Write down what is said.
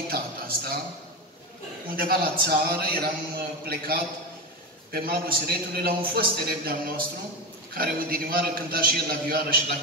Uitat asta. Undeva la țară eram plecat pe malul Siretului la un fost elev de-al nostru, care odinioară cânta și el la vioară și la